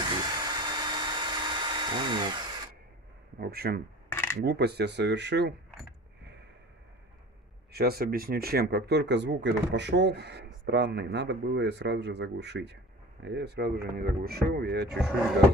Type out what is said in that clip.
А нет. В общем, глупость я совершил. Сейчас объясню чем. Как только звук этот пошел странный, надо было ее сразу же заглушить. А я ее сразу же не заглушил, я чуть-чуть.